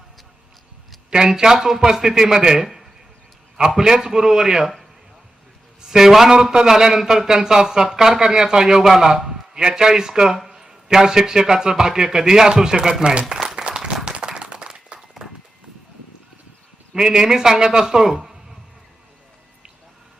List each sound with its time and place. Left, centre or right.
1.3 s a man's voice: centre
3.8 s a man's voice: right
5.8 s a man's voice: centre
6.3 s a man's voice: right
8.8 s a man's voice: centre; by 13.5 s right
13.6 s applause: right
14.0 s clapping: right
15.2 s a sound: centre
17.0 s a man's voice: right